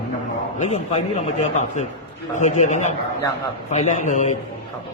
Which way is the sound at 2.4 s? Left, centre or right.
Left.